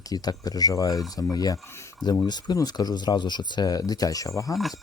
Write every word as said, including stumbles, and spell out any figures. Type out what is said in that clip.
Які так переживають за моє, за мою спину, скажу зразу, що це дитяча вага.